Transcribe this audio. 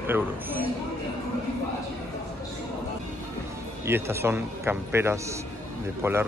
Euros. Y estas son camperas de Polar.